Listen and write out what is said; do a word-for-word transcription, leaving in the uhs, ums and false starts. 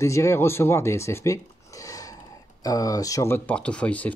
Désirez recevoir des S F P euh, sur votre portefeuille.